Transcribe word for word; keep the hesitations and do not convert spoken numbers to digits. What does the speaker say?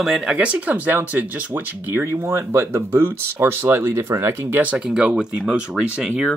Man, I guess it comes down to just which gear you want, but the boots are slightly different. I can guess I can go with the most recent here.